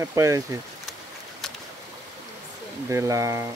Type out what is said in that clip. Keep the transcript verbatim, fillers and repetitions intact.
Se puede decir? De la...